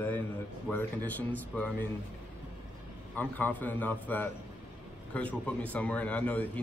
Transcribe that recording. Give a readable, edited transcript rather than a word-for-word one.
In the weather conditions, but I mean, I'm confident enough that Coach will put me somewhere, and I know that he